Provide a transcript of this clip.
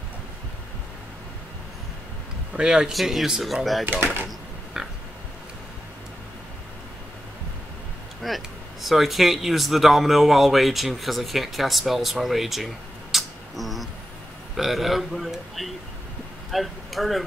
Oh yeah, I can't use it while bagged all of them. Alright. So I can't use the domino while waging because I can't cast spells while waging. Mm-hmm. But No, but I've heard of.